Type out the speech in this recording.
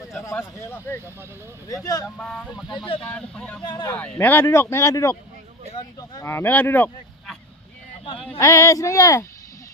Lepas makan-makan. Merah duduk, merah duduk. Ah, merah duduk. Eh, sini ke.